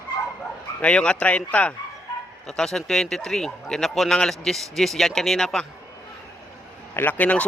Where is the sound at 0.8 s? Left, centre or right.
Centre.